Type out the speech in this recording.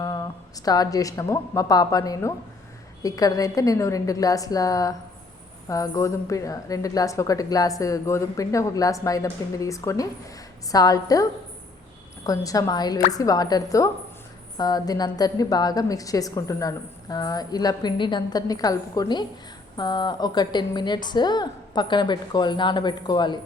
Start చేసినాము మా పాప నేను. ఇక్కడనైతే నేను 2 గ్లాసుల గోధుమ పిండి, 2 గ్లాసులు, ఒకటి గ్లాసు గోధుమ పిండి, ఒక గ్లాస్ మైదా పిండి తీసుకొని సాల్ట్, కొంచెం ఆయిల్ వేసి వాటర్తో దీని అంతటిని బాగా మిక్స్ చేసుకుంటున్నాను. ఇలా పిండిని అంతటిని కలుపుకొని ఒక 10 మినిట్స్ పక్కన పెట్టుకోవాలి, నానబెట్టుకోవాలి.